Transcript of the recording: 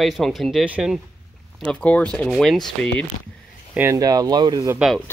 Based on condition, of course, and wind speed and load of the boat.